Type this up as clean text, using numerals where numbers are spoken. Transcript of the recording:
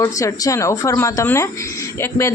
Set છે ને ઓફરમાં તમને એક બે.